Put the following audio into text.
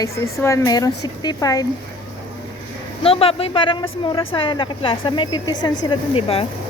Price is 1, mayroon 65. No, baboy, parang mas mura sa Lucky Plaza. May 50 cents sila dun, di ba?